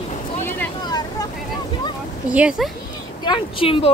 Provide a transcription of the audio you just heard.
¿Y esa? Gran chimbo.